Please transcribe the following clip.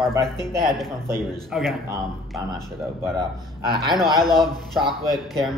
But I think they have different flavors. Okay. I'm not sure though. But I know I love chocolate, caramel.